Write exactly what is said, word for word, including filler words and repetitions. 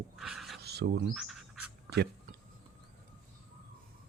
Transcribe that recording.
ศูนย์ เจ็ด